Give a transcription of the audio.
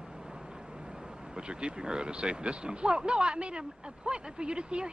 But you're keeping her at a safe distance. Well, no, I made an appointment for you to see her.